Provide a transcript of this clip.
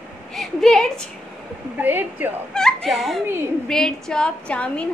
Bread chop, chowmein. Bread chop, chowmein.